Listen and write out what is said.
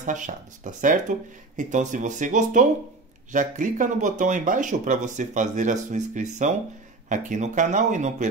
Rachados, tá certo? Então, se você gostou, já clica no botão aí embaixo para você fazer a sua inscrição aqui no canal e não perder.